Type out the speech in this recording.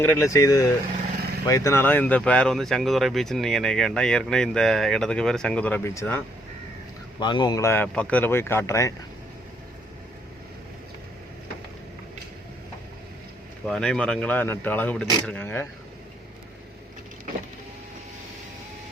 காங்கிரீட்டில் செய்து வைத்தனால இந்த பேர் வந்து சங்குதுறை பீச்சுன்னு நீங்கள் நினைக்க வேண்டாம். ஏற்கனவே இந்த இடத்துக்கு பேர் சங்குதுறை பீச் தான். வாங்க உங்களை பக்கத்தில் போய் காட்டுறேன். பனை மரங்களாக நட்டு அழகுபடுத்தி வச்சுருக்காங்க.